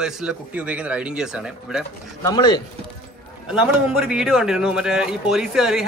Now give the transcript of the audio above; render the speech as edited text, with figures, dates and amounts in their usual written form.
വയസ്സുള്ള കുട്ടി ഉപയോഗിക്കുന്ന റൈഡിങ് കേസാണ്. ഇവിടെ നമ്മൾ മുമ്പൊരു വീഡിയോ കണ്ടിരുന്നു, മറ്റേ ഈ പോലീസുകാർ.